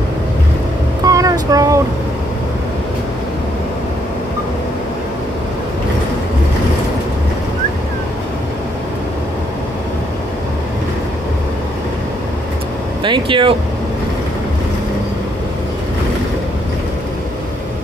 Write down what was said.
Connors Road. Thank you.